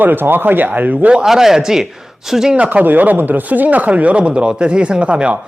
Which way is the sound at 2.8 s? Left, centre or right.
Right.